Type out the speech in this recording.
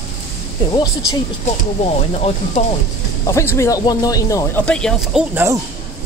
Yeah, what's the cheapest bottle of wine that I can find? I think it's going to be like 1.99. I bet you. Oh no!